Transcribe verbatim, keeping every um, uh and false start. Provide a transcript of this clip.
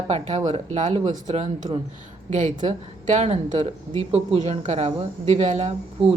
पाठावर लाल वस्त्र अंथरून घ्यायचं. त्यानंतर दीपपूजन करावं. दिव्याला फूल.